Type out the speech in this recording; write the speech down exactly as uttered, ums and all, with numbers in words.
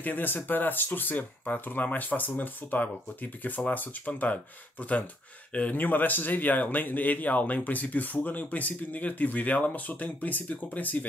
Tendência para a distorcer, para a tornar mais facilmente refutável, com a típica falácia de espantalho. Portanto, eh, nenhuma destas é ideal, nem, é ideal, nem o princípio de fuga, nem o princípio negativo. O ideal é uma pessoa que tem um princípio compreensivo.